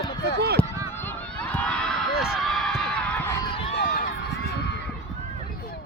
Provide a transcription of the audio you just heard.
Заходь!